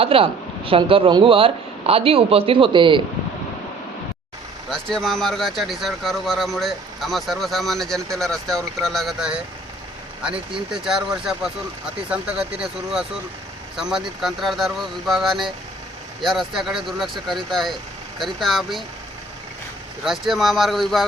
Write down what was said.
आत्राम, शंकर रंगुवार आदी उपस्थित होते. राष्ट्रीय महामार्गाच्या ढिसाळ कारभारामुळे आम्हा सर्वसामान्य जनतेला रस्त्यावर उतरावं लागत आहे आणि 3 ते 4 वर्षापासून अतिसंत गतीने सुरू असून संबंधित कंत्राटदार व विभागाने या रस्त्याकडे दुर्लक्ष करीत आहे. करिता आम्ही राष्ट्रीय महामार्ग विभाग.